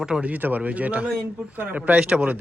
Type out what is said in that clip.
মোটামুটি দিতে পারবে। যে এটা ইনপুট করা। প্রাইসটা বলে।